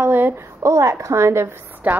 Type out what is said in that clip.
All that kind of stuff.